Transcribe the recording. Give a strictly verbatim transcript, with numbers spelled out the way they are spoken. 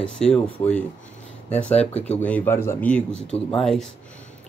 Conheceu, foi nessa época que eu ganhei vários amigos e tudo mais.